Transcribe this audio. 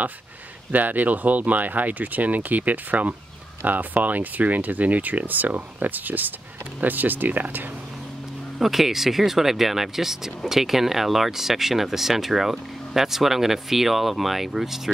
That it'll hold my hydroton and keep it from falling through into the nutrients. So let's just do that. Okay, so here's what I've done. I've just taken a large section of the center out. That's what I'm going to feed all of my roots through.